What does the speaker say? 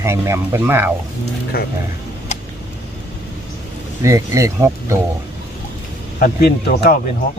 ให้แหม่มเพิ่นมาเอา ครับ เลขหกตัว คันปิ้นตัวเก้าเป็นหก